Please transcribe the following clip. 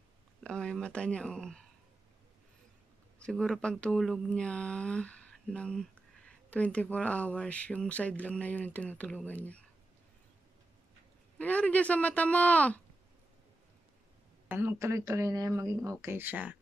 Oh, yung mata niya, oh. Siguro pagtulog niya ng 24 hours, yung side lang na yun yung tinutulugan niya. Nangyari dyan sa mata mo? Magtuloy-tuloy na yan, maging okay siya.